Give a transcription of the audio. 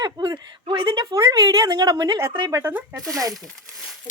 ഇതിന്റെ full video നിങ്ങളുടെ മുന്നിൽ എത്രയും പെട്ടെന്ന് എത്തുന്നതായിരിക്കും.